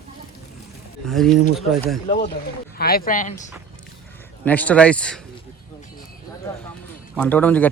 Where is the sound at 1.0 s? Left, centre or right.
Centre.